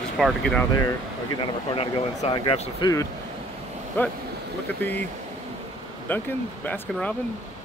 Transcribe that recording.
Just parked to get out of there, or getting out of our car now to go inside and grab some food. But look at the Dunkin' Baskin Robbins.